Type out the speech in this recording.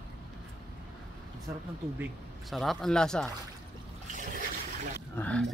Ang sarap ng tubig. Sarap ang lasa.